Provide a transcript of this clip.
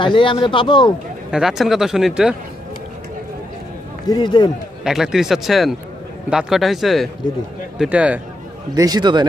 তাহলে আমরা পাবো। হ্যাঁ, যাচ্ছেন কত শুনি একটু? 30 দিন। 1,30,000 চাচ্ছেন। দাঁত কয়টা হয়েছে? দুইটা। দেশি তো তাই না?